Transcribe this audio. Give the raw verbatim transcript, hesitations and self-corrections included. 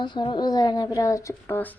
Sonra üzerine birazcık bastırıyorum.